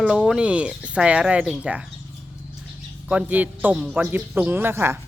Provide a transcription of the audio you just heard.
ะโล้นี่ใส่อะไรถึงจ้ะ ก่อนจีต้มก่อนจีปรุงนะคะ